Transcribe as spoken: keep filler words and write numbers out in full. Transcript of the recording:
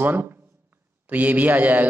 One, तो ये भी आ जाएगा।